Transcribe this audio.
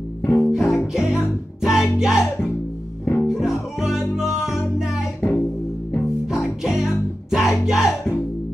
I can't take it. Not one more night. I can't take it.